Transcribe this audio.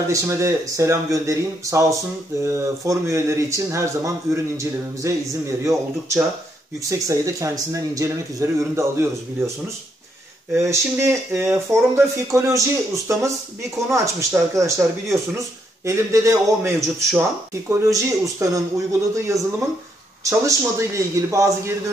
Kardeşime de selam göndereyim. Sağ olsun, forum üyeleri için her zaman ürün incelememize izin veriyor. Oldukça yüksek sayıda kendisinden incelemek üzere ürün de alıyoruz biliyorsunuz. Şimdi forumda Fikoloji ustamız bir konu açmıştı arkadaşlar, biliyorsunuz. Elimde de o mevcut şu an. Fikoloji ustanın uyguladığı yazılımın çalışmadığı ile ilgili bazı geri